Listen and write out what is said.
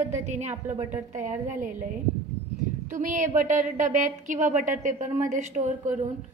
पद्धतीने आपलं बटर तयार झालेलं आहे. तुम्ही हे बटर डब्यात किंवा बटर पेपरमध्ये स्टोअर करून.